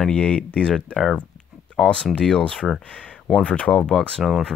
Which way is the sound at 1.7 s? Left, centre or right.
Centre.